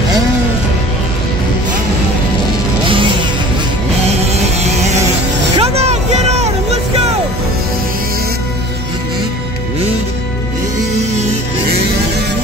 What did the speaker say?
Come on, get on him, let's go!